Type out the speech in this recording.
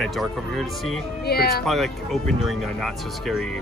Of dark over here to see, but it's probably like open during the not so scary.